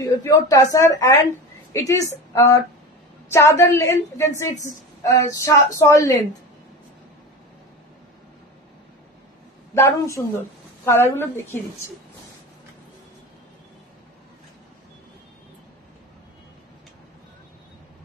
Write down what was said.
Pure tussar and it is chadar length, you can say it's shawl length. দারুণ সুন্দর কালারগুলো দেখিয়ে দিচ্ছি।